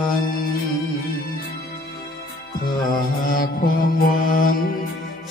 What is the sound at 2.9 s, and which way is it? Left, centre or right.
Music, left.